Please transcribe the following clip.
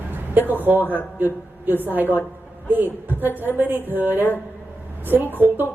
แล้วก็คอหักหยุดหยุดสายก่อน นี่ ถ้าฉันไม่ได้เธอนะ ฉันคงต้อง